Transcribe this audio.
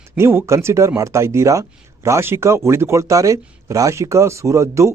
ನೀವು ಕನ್ಸಿಡರ್ ಮಾಡ್ತಾ ಇದ್ದೀರಾ? ರಾಶಿಕಾ ಉಳಿದುಕೊಳ್ತಾರೆ. ರಾಶಿಕಾ ಸೂರಜ್ದು.